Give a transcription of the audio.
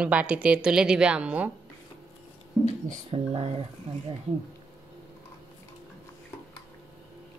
বাটিতে তুলে দিবে আম্মু। বিসমিল্লাহির রহমানির রহিম।